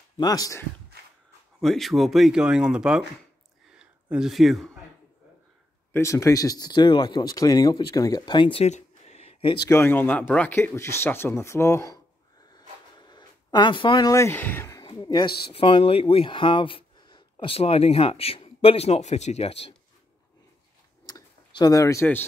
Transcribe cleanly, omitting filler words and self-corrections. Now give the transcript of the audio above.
Mast, which will be going on the boat. There's a few bits and pieces to do, like what's cleaning up. It's going to get painted. It's going on that bracket, which is sat on the floor. And finally, yes, finally, we have a sliding hatch, but it's not fitted yet. So there it is.